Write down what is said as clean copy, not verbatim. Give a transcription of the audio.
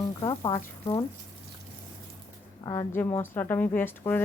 লঙ্কা, 5 ফোড়ন, আর যে মশলাটা আমি পেস্ট করে।